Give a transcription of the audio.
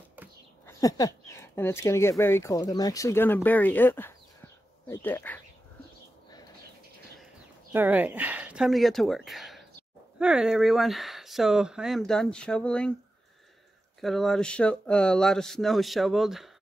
And it's going to get very cold. I'm actually going to bury it right there. All right, time to get to work. All right, everyone. So I am done shoveling. Got a lot of snow shoveled.